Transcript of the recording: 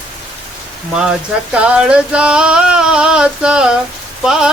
माझ्या काळजाचा.